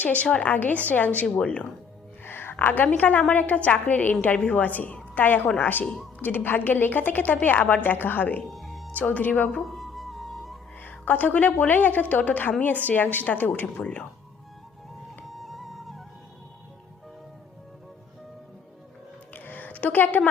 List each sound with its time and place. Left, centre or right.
0.0 s a woman's voice: left
2.2 s a sound: left
2.9 s a woman's voice: left
5.8 s speech: centre
6.1 s a woman's voice: left
8.4 s music: centre
8.9 s a woman's voice: left
9.6 s music: centre
10.8 s a woman's voice: left
15.3 s music: centre
19.3 s a sound: left